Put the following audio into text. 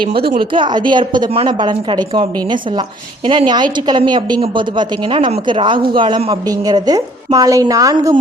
போது உங்களுக்கு அதி அற்புதமான பலன் கிடைக்கும் அப்படின்னு சொல்லலாம். ஏன்னா ஞாயிற்றுக்கிழமை அப்படிங்கும்போது பார்த்திங்கன்னா நமக்கு ராகு காலம் அப்படிங்கிறது மாலை 4.